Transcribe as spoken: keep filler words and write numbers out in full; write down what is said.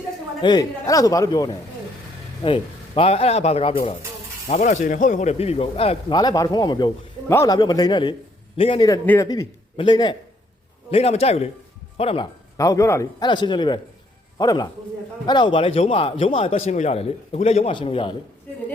အေးအဲ့ဒါဆိုဘာလို့ပြောနေအေးဘာအဲ့ဒါဘာစကားပြောတာငါပြောတာရှင်းနေဟုတ်ရင်ဟုတ်တယ်ပြီးပြီပြောအဲ့ငါလည်းဘာတစ်ခုမှမပြောဘူးငါ့ကိုလာပြောမလိန်နဲ့လေလင်းကနေတယ်နေတယ်ပြီးပြီမလိန်နဲ့လိန်တာမကြိုက်ဘူးလေဟုတ်တယ်မလားဒါကိုပြောတာလေအဲ့ဒါရှင်းရှင်းလေးပဲဟုတ်တယ်မလားအဲ့ဒါကိုဗာလဲရုံးမှာရုံးမှာတက်ရှင်းလို့ရတယ်လေအခုလဲရုံးမှာရှင်းလို့ရတယ်လေ။